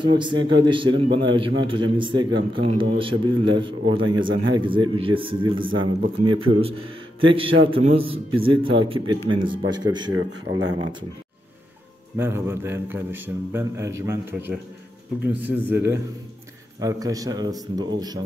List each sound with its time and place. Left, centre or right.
0.0 s a man's voice: centre
10.5 s a man's voice: right
12.2 s a man's voice: centre